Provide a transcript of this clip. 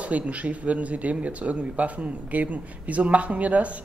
Frieden schief, würden Sie dem jetzt irgendwie Waffen geben? Wieso machen wir das?